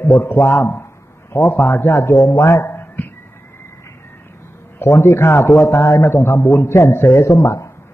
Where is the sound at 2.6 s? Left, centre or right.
Left.